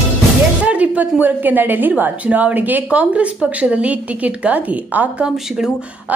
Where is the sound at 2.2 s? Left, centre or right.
Right.